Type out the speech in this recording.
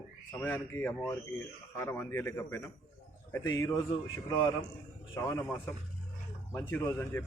సమయానికి అమ్మవారికి హారం అందజేయలేకపోయినాం. అయితే ఈరోజు శుక్రవారం, శ్రావణ మాసం, మంచి రోజు అని చెప్పి.